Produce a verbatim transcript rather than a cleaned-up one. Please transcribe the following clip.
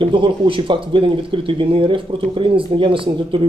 Крім того, враховуючи факт введення відкритої війни Р Ф проти України з наявності на території